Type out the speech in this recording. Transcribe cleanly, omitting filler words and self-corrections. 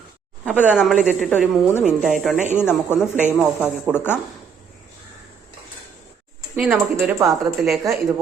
അപ്പോൾ ഇതാ നമ്മളിതിട്ടിട്ട് ഒരു 3 മിനിറ്റ് ആയിട്ടുണ്ട്. ഇനി നമുക്കൊന്ന് ഫ്ലെയിം ഓഫാക്കി കൊടുക്കാം. ഇനി നമുക്കിതൊരു പാത്രത്തിലേക്ക്.